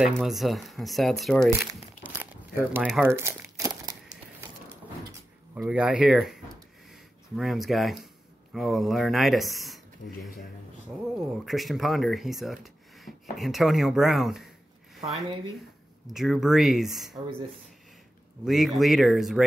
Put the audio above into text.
Thing was a sad story. Hurt my heart. What do we got here? Some Rams guy. Oh, Laurinaitis. Oh, James Laurinaitis. Oh, Christian Ponder. He sucked. Antonio Brown. Prime, maybe? Drew Brees. Or was this? League leaders, Ray.